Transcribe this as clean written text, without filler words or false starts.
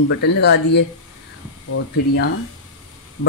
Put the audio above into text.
Button लगा दिए और फिर यहाँ।